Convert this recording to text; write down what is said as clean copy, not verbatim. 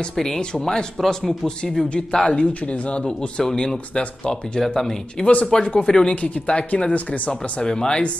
Experiência o mais próximo possível de estar ali utilizando o seu Linux Desktop diretamente. E você pode conferir o link que está aqui na descrição para saber mais.